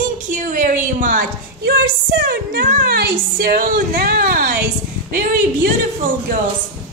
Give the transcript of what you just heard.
Thank you very much. You are so nice, so nice. Very beautiful girls.